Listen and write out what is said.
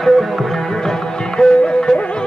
(no speech)